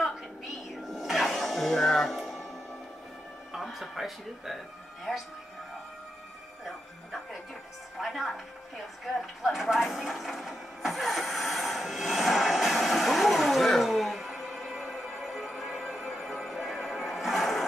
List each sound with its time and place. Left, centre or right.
0.8 s music: centre
3.5 s a woman's voice: centre
8.0 s a woman's voice: centre
9.0 s vehicle: centre